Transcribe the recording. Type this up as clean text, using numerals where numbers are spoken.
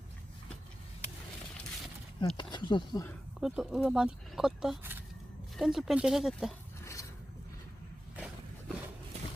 야, 다 터졌어. 그래도 이거 많이 컸다. 뺀질뺀질해졌다.